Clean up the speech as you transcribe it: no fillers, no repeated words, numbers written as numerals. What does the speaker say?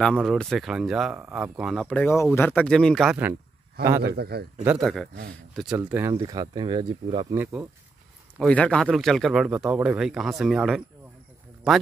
डामर रोड से खड़ंजा आपको आना पड़ेगा। उधर तक ज़मीन कहाँ है फ्रेंड? हाँ, कहाँ तक है? उधर तक है। हाँ। तो चलते हैं, हम दिखाते हैं भैया जी पूरा अपने को। और इधर कहाँ तक लोग चलकर बड़ बताओ बड़े भाई, कहाँ से मियाड़ है? 5।